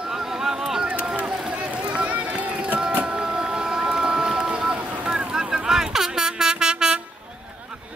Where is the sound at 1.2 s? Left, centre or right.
Right.